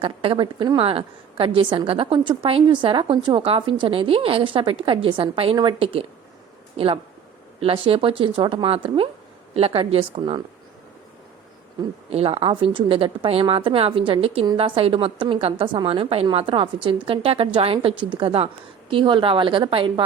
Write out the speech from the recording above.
కరెక్ట్గా పెట్టుకుని కట్ చేశాను కదా. కొంచెం పైన చూసారా, కొంచెం ఒక హాఫ్ ఇంచ్ అనేది ఎక్స్ట్రా పెట్టి కట్ చేశాను పైన వట్టికి. ఇలా ఇలా షేప్ వచ్చిన చోట మాత్రమే ఇలా కట్ చేసుకున్నాను. ఇలా హాఫ్ ఇంచ్ ఉండేటట్టు పైన మాత్రమే హాఫ్ ఇంచ్ అండి. కింద సైడ్ మొత్తం ఇంకంతా సమానం, పైన మాత్రం హాఫ్ ఇంచ్. ఎందుకంటే అక్కడ జాయింట్ వచ్చింది కదా, కీ హోల్ రావాలి కదా పైన.